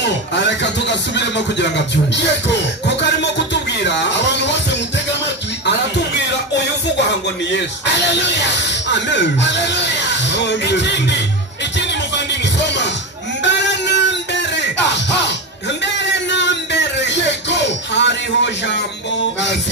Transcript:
Areka tugasubiremo kugira ngo abyumve. Yego. Kuko arimo kutubwira. Abantu bose mutega amatwi. Aratubwira uyu uvugwa aha ngo ni Yesu. Haleluya. Amen. Haleluya. Ikindi muvandimwe. Soma. Mbere na mbere. Aha. Mbere na mbere. Yego. Hariho Jambo.